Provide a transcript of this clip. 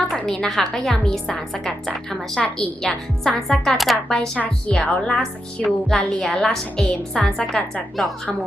นอกจากนี้นะคะก็ยังมีสารสกัดจากธรรมชาติอีกอย่างสารสกัดจากใบชาเขียวรากสคิวลาเลียรากชะเอม สารสกัดจากดอกคาโม